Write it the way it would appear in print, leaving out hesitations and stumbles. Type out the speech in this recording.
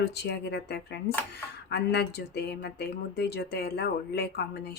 ರುಚಿಯಾಗಿರುತ್ತೆ ಫ್ರೆಂಡ್ಸ್. ಅನ್ನದ ಜೊತೆ ಮತ್ತು ಮುದ್ದೆ ಜೊತೆ ಎಲ್ಲ ಒಳ್ಳೆ ಕಾಂಬಿನೇಷನ್.